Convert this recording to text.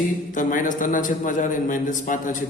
તો માઇનસ 3ના છેદમાં 4 માઇનસ 5ના છેદમાં.